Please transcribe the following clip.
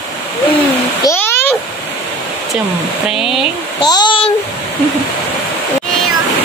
Cempreng. Peng.